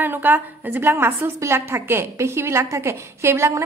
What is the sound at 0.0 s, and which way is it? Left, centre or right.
A woman's voice, right.